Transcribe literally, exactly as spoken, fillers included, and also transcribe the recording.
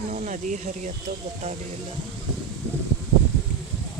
ನದಿ ಹರಿಯತ್ತೋ ಗೊತ್ತಾಗಲಿಲ್ಲ.